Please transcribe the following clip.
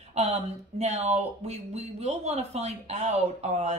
Now, we will want to find out on